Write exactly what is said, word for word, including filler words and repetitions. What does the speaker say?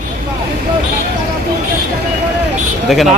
দেখে নাও।